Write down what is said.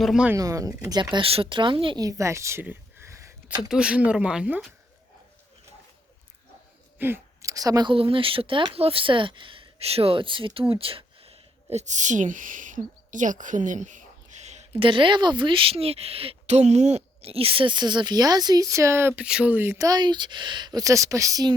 Нормально для 1 травня і ввечері. Це дуже нормально. Саме головне, що тепло все, що цвітуть ці, як вони, дерева, вишні, тому і все це зав'язується, пчоли літають, оце спасіння.